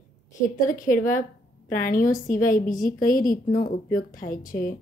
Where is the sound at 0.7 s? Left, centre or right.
Left.